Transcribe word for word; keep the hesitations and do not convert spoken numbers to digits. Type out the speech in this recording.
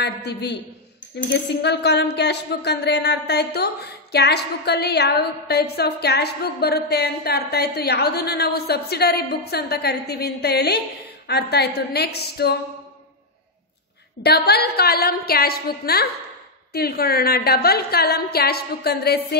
ಮಾಡ್ತೀವಿ. ನಿಮಗೆ single column cash book ಅಂದ್ರೆ ಏನು ಅರ್ಥ ಆಯ್ತು? ಕ್ಯಾಶ್ ಬುಕ್ಕಲ್ಲಿ ಯಾವ types of cash book ಬರುತ್ತೆ ಅಂತ ಅರ್ಥ ಆಯ್ತು. ಯಾವುದನ್ನ ನಾವು ಸಬ್ಸಿಡರಿ ಬುಕ್ಸ್ ಅಂತ ಕರಿತೀವಿ ಅಂತ ಹೇಳಿ ಅರ್ಥ ಆಯ್ತು. Next double column cash ಬುಕ್ನ ತಿಳ್ಕೊಳ್ಳೋಣ. Double column cash book ಅಂದ್ರೆ.